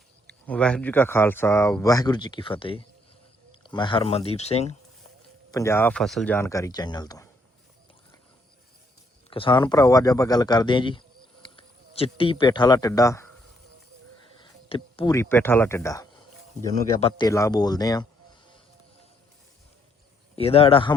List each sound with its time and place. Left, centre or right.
0.3 s speech: centre
9.3 s speech: centre
14.3 s speech: centre
20.3 s speech: centre